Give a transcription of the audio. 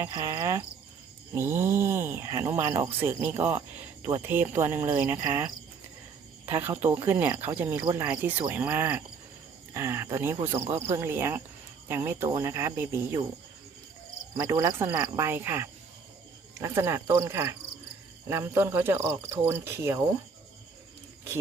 นะคะ นี่ หนุมานออกศึกนี่ก็ตัวเทพตัวหนึ่งเลยนะคะ ถ้าเขาโตขึ้นเนี่ยเขาจะมีลวดลายที่สวยมาก ตอนนี้ครูสงก็เพิ่งเลี้ยงยังไม่โตนะคะเบบีอยู่ มาดูลักษณะใบค่ะ ลักษณะต้นค่ะ ลำต้นเขาจะออกโทนเขียว